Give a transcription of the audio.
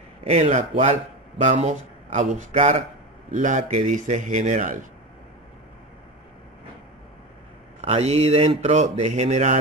en la cual vamos a buscar la que dice general. Allí dentro de general.